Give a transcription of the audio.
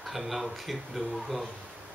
คันเราคิดดูก็